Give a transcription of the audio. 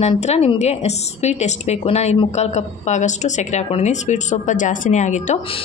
ನಂತರ ನಿಮಗೆ ಸ್ವೀಟ್ ಎಷ್ಟು ಬೇಕು, ನಾನು ಇಲ್ಲಿ 3/4 ಕಪ್ ಆಗೋಷ್ಟು ಸಕ್ಕರೆ ಹಾಕ್ಕೊಂಡಿದ್ದೀನಿ. ಸ್ವೀಟ್ ಸ್ವಲ್ಪ ಜಾಸ್ತಿನೇ ಆಗಿತ್ತು.